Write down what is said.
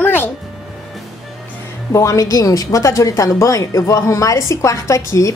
Mãe. Bom, amiguinhos, enquanto a Julie tá no banho, eu vou arrumar esse quarto aqui.